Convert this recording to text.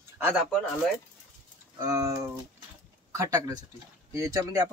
आज आपण आलो आहे खत टाकण्यासाठी. याच्यामध्ये आपण.